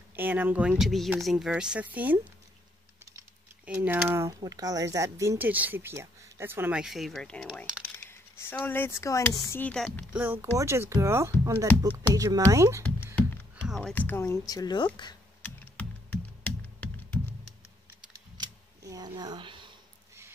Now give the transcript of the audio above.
And I'm going to be using VersaFine in what color is that? Vintage Sepia. That's one of my favorite anyway. So let's go and see that little gorgeous girl on that book page of mine, how it's going to look. And